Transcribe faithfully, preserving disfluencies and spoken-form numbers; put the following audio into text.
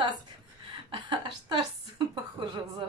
Аж Тарс похоже.